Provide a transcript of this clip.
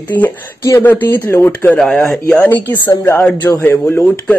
हैं कि अब अतीत लौट कर आया है, यानी कि सम्राट जो है वो लौट कर।